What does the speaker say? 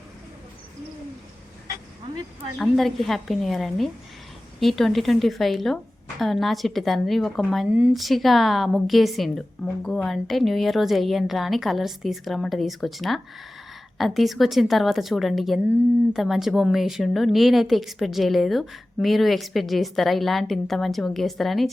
అందరికీ happy new year అండి. ఈ 2025లో నా చిట్టి తండ్రి ఒక మంచిగా ముగ్గేసిండు. ముగ్గు అంటే న్యూ ఇయర్ రోజు వెయ్యండి రా అని కలర్స్ తీసుకురమ్మంటే తీసుకొచ్చిన. అది తీసుకొచ్చిన తర్వాత చూడండి ఎంత మంచి బొమ్మ వేసిండో. నేనైతే ఎక్స్పెక్ట్ చేయలేదు. మీరు ఎక్స్పెక్ట్ చేస్తారా ఇలాంటి ఇంత మంచి ముగ్గు వేస్తారని?